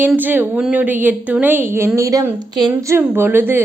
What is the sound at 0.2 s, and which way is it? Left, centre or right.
A woman's voice, right.